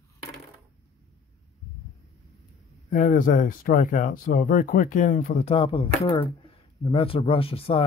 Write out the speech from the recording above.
That is a strikeout. So a very quick inning for the top of the third. The Mets are brushed aside.